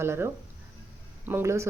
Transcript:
Mangaluru.